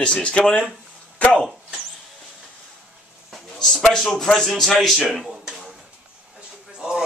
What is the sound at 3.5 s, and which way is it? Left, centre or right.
Cutlery, centre.